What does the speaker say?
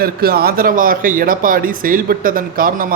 ஆதரவாக எடப்பாடி செயல்பட்டதன் காரணமாக.